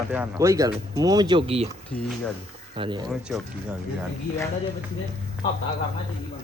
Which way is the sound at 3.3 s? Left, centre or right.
Centre.